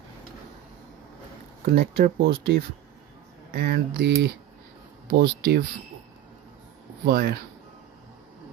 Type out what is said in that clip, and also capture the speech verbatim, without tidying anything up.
Connector positive and the positive wire.